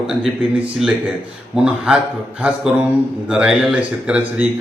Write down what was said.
लोकांची पेरणी शिल्लक आहे. म्हणून हा खास करून राहिलेल्या शेतकऱ्यासाठी.